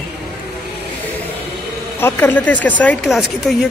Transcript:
बात कर लेते हैं इसके साइड ग्लास की, तो ये।